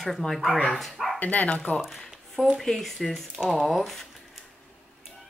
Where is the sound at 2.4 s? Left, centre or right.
Right.